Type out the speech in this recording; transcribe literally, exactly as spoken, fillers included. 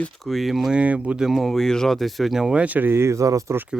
І ми будемо виїжджати сьогодні ввечері. І зараз трошки.